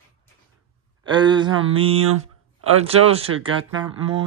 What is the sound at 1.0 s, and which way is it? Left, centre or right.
Speech, centre.